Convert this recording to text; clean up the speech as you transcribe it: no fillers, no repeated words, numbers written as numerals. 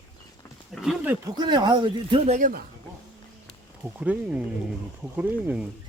지금도 포크레인 하나 더 내겠나? 포크레인은.